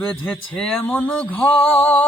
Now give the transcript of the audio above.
বেঁধেছে এমন ঘর।